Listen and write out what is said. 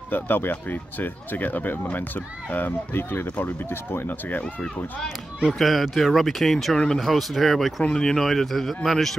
They'll be happy to get a bit of momentum. Equally, they'll probably be disappointed not to get all 3 points. Look, the Robbie Keane tournament hosted here by Crumlin United has managed to